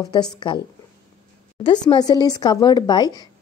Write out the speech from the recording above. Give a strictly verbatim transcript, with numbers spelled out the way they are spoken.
Of the skull. This muscle is covered by